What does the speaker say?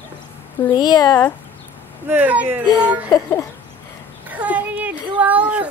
Leah. Look at her.